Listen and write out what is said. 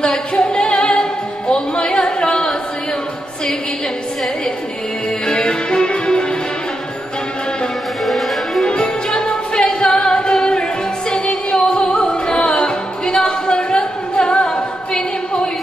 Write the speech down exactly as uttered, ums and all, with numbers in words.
Kölen olmaya razıyım sevgilim seni. Canım fedadır senin yoluna, günahlarında benim boynuma.